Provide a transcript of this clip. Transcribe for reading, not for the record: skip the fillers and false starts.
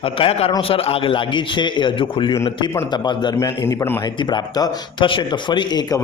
કયા કારણોસર આગ લાગી છે એ હજુ ખુલ્યું નથી, પણ તપાસ દરમિયાન એની પણ માહિતી પ્રાપ્ત થશે. તો ફરી એક.